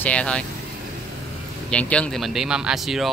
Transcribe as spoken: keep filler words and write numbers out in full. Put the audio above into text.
Xe thôi. Dàn chân thì mình đi mâm Ashiro.